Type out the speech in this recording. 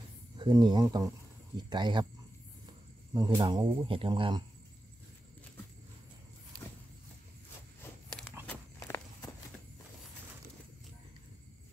คืนนี้ยังต้องอีกไกลครับ เบิ่งพี่น้อง โอ้ เห็ดงามๆ